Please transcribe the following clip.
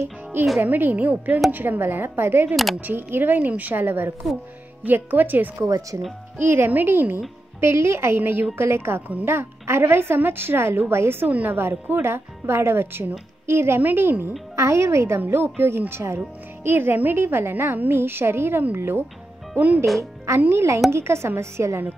ఈ రెమెడీని ఉపయోగించడం వలన 15 నుంచి 20 నిమిషాల వరకు ఎక్కువ చేసుకోవచ్చును. ఈ రెమెడీని పెళ్లి అయిన యువకులే కాకుండా 60 సంవత్సరాలు వయసు ఉన్నవారు కూడా వాడవచ్చును. ఈ రెమెడీని ఆయుర్వేదంలో ఉపయోగించారు. ఈ రెమెడీ వలన మీ శరీరంలో ఉండే అన్ని లైంగిక సమస్యలను